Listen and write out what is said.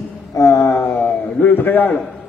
Le DREAL.